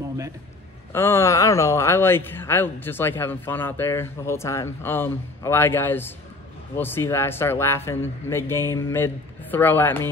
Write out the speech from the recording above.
Moment? I don't know. I just like having fun out there the whole time. A lot of guys will see that I start laughing mid-game, mid-throw at me.